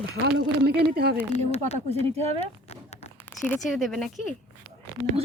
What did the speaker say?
ভালো করে মেখে নিতে হবে। লেবু পাতা কুচে নিতে হবে। ছিঁড়ে ছিঁড়ে দেবে নাকি? না।